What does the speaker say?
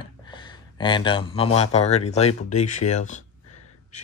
And my wife already labeled these shelves.